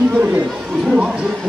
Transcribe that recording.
Voor.